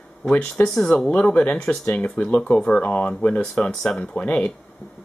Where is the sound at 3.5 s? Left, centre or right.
Centre.